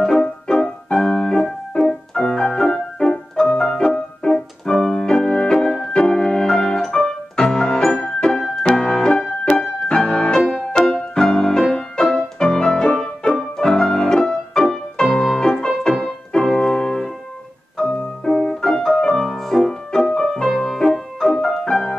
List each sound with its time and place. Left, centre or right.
0.2 s music: centre
9.4 s music: centre
15.0 s music: centre
20.4 s music: centre